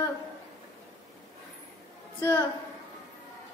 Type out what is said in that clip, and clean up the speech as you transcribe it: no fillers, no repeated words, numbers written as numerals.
च.